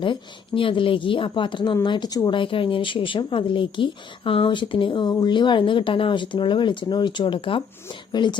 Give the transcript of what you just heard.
ഇനി അതിലേക്ക് ആ പാത്രം നന്നായിട്ട് ചൂടായി കഴിഞ്ഞതിന് ശേഷം അതിലേക്ക് ആവശ്യത്തിന് ഉള്ളി വഴന്ന് കിട്ടാൻ ആവശ്യത്തിനുള്ള വെളിച്ചെണ്ണ ഒഴിച്ചു കൊടുക്കാം. വെളിച്ചെണ്ണ.